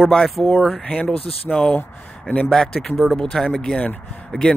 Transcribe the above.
4x4 handles the snow, and then back to convertible time again. Again,